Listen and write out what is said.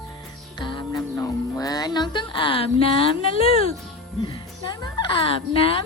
ครับน้ำนมเว้ยน้องต้องอาบน้ำนะลูก น้องต้องอาบน้ำ